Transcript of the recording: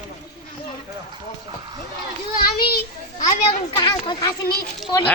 আমি এখন কাছে।